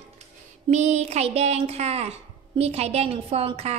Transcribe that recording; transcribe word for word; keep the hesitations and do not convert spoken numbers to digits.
มีไข่แดงค่ะ มีไข่แดงหนึ่งฟองค่ะ